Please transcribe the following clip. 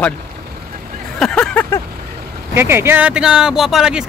Okey, dia tengah buat apa lagi?